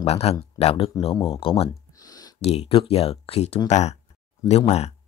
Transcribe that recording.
Bản thân đạo đức nửa mùa của mình. Vì trước giờ khi chúng ta, nếu mà.